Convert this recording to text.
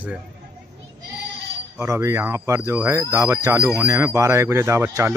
और अभी यहाँ पर जो है दावत चालू होने में 12-1 बजे दावत चालू।